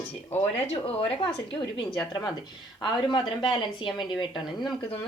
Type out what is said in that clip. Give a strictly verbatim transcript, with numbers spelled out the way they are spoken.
ഓരോ ഓരോ ഗ്ലാസ്സിലേക്ക് ഒരു പിഞ്ച് അത്ര മതി. ആ ഒരു മധുരം ബാലൻസ് ചെയ്യാൻ വേണ്ടി വേണ്ടിയിട്ടാണ്. ഇനി നമുക്കിതൊന്ന്.